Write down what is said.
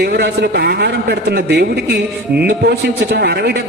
జీవరాశులకు ఆహారం పెడుతున్న దేవుడికి నిన్ను పోషించటం 60-70.